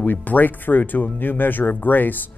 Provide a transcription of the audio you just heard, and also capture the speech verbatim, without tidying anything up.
We break through to a new measure of grace.